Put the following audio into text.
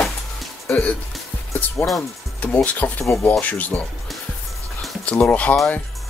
It's one of the most comfortable ball shoes though. It's a little high.